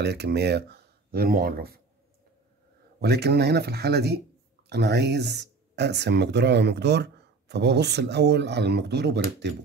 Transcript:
عليها كمية غير معرفة. ولكن أنا هنا في الحالة دي أنا عايز أقسم مقدار على مقدار، فببص الأول على المقدار وبرتبه.